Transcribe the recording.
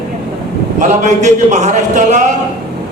मला माहिती आहे की महाराष्ट्राला.